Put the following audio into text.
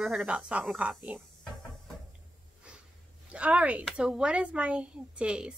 Heard about salt and coffee. All right, so what is my day?